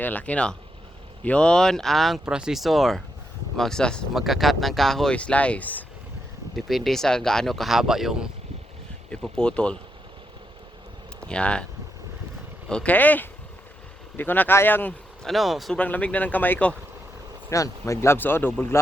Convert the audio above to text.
Laki, no? Yon ang processor. Magka-cut ng kahoy, slice. Depende sa gaano kahaba yung ipuputol. Yan. Okay. Hindi ko na kayang, ano, sobrang lamig na ng kamay ko. Yan, may gloves oh, double gloves.